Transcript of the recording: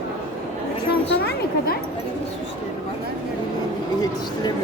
Çantalar ne kadar? Araba süsleri var. Yetiştiremiyorum.